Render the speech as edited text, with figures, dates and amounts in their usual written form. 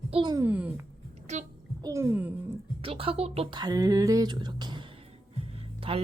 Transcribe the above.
꿍 쭉 꿍 쭉 하고 또 달래줘. 이렇게.